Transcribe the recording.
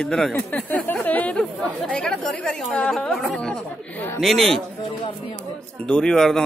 ایدھر آ جاؤ۔ ایہہ کیہڑا دوہری واری آؤن لگا؟ نہیں نہیں، دوری وار دا۔